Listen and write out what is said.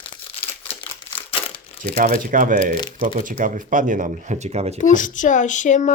Ciekawe, ciekawe. Kto to ciekawy wpadnie nam. Ciekawe, ciekawe. Puszcza, siema.